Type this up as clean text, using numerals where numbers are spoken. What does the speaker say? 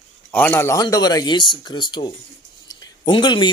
ஆனால் ஆண்டவராய் இயேசு கிறிஸ்து உங்கள் மீது